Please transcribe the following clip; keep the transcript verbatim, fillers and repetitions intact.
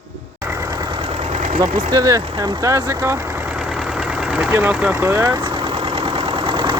Запустили МТЗика, який у нас тракторець.